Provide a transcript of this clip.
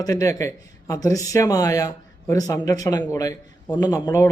ത്തിന്റെയൊക്കെ അദൃശ്യമായ ഒരു സംരക്ഷണം കൂടെ ഒന്ന് നമ്മളോട്.